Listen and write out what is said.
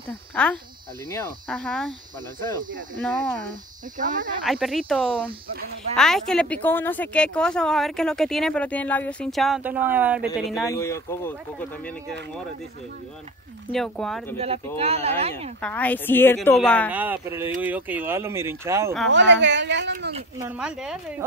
Ah. Alineado. Ajá. Balanceo. No. Ay, perrito. Ah, es que le picó no sé qué cosa. Vamos a ver qué es lo que tiene, pero tiene labios hinchados, entonces lo van a llevar al veterinario. Digo yo, Coco también le quedan horas, dice Iván. Yo guardo. Le picó una araña. Ay, es cierto, va. Nada, pero le digo yo que Iván lo miro hinchado. Ajá. No, le lo normal de él.